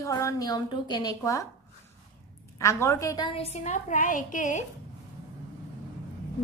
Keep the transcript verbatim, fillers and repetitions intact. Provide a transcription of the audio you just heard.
হৰণ নিয়মটো কেনেকুৱা? আগৰ কেইটাৰ নিচিনা প্ৰায় একেই।